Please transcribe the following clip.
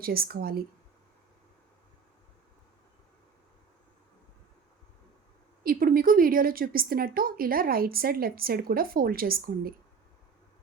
చేసుకోవాలి. ఇప్పుడు మీకు వీడియోలో చూపిస్తున్నట్టు ఇలా right side left side కూడా ఫోల్డ్ చేసుకోండి.